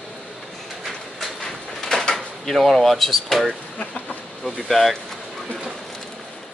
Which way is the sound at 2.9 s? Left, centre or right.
Centre.